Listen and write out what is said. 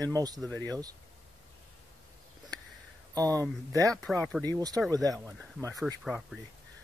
In most of the videos. That property, we'll start with that one, my first property.